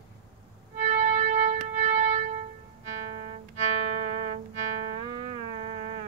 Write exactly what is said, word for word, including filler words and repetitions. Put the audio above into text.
(no speech)